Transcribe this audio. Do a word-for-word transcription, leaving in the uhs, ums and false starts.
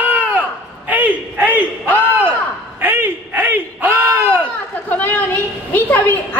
えいえいおーえいえいおーとこのように三度。